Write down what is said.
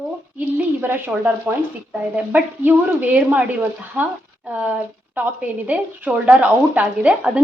ಇಲ್ಲಿ ಇವರ shoulder point ಸಿಗ್ತಾ ಇದೆ. ಬಟ್ ಇವರು ವೇರ್ ಮಾಡಿರುವಂತಹ ಟಾಪ್ ಏನಿದೆ, ಶೋಲ್ಡರ್ ಔಟ್ ಆಗಿದೆ. ಅದನ್ನು.